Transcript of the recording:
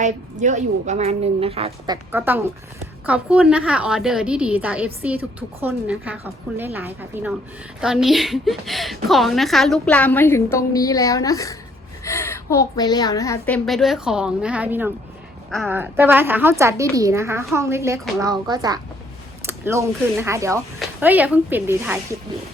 เยอะอยู่ประมาณนึงนะคะ แต่ก็ต้อง ขอบคุณนะคะออเดอร์ดีๆจาก FC ทุกๆ คนนะคะ ขอบคุณหลายๆค่ะพี่น้อง ตอนนี้ ของนะคะ ลุกลามมาถึงตรงนี้แล้วนะคะ หกไปแล้วนะคะ เต็มไปด้วยของนะคะ พี่น้อง แต่ว่าถ้าเขาจัดดีๆนะคะ ห้องเล็กๆของเราก็จะ โล่งขึ้นนะคะ เดี๋ยวเฮ้ยอย่าเพิ่งเปลี่ยนดีถ่ายคลิปอยู่